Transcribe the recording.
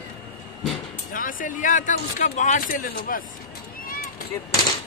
जहाँ से लिया था उसका बाहर से ले लो बस।